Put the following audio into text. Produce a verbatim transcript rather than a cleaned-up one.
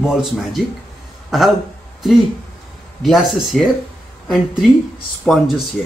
Balls magic. I have three glasses here and three sponges here.